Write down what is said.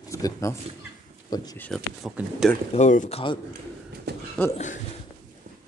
It's good enough. Punch yourself, you fucking dirty power of a cow.